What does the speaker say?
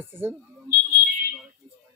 আসতেছেন?